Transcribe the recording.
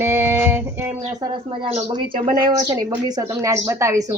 એમણે સરસ મજાનો બગીચો બનાવ્યો છે ને એ બગીચો તમને આજ બતાવીશું.